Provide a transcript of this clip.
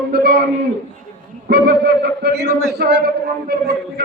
বন্ধুগণ, professor doctor Yunus সাহেব এবং অন্তর্বর্তী।